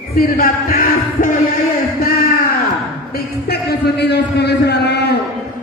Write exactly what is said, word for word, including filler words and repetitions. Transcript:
Silbatazo y ahí está Mixtecos Unidos con ese balón.